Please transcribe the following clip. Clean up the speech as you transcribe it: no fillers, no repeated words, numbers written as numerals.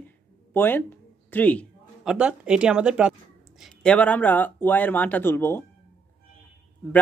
0.3, অর্থাৎ এটি আমাদের। এবার আমরা ওয়াই এর মানটা তুলব।